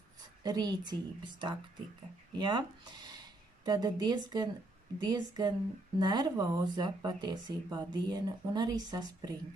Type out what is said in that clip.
rīcības taktika, ja? Tāda diezgan nervoza patiesībā diena un arī saspringta.